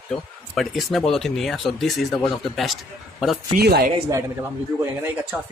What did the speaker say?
हो, बट इसमें पॉलीथीन नहीं है। So this is the one of the best, मतलब फील आएगा इस बैट में जब हम रिव्यू करेंगे ना, एक अच्छा।